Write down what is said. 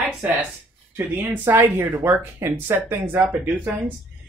Access to the inside here to work and set things up and do things.